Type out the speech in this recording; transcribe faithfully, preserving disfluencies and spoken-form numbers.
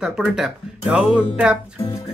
তারপরে tap, down tap.